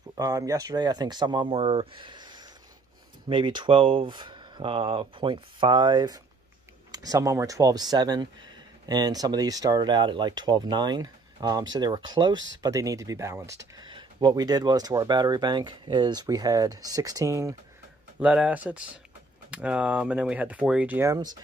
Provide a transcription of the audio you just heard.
yesterday. I think some of them were maybe 12.5, some of them were 12.7, and some of these started out at like 12.9. So they were close, but they need to be balanced. What we did was to our battery bank is we had 16 lead acids, and then we had the 4 AGMs.